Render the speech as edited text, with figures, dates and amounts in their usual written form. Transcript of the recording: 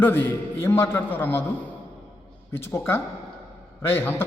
రెండోది, ఏం మాట్లాడుతున్నారా మధు పిచ్చుకుక్క? రే హంత.